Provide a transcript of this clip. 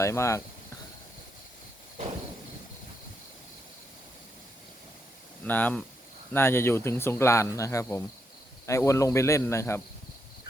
มาก น้ำน่าจะอยู่ถึงสงกรานต์นะครับผม ไออ้วนลงไปเล่นนะครับ